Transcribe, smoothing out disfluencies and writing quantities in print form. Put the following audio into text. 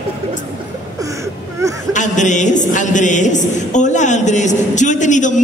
Andrés, Andrés, hola Andrés, yo he tenido